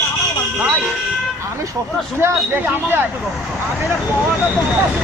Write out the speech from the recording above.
ভাই, আমি 70 টাকা বেশি চাই। আমি এটা পাওয়াটা তো।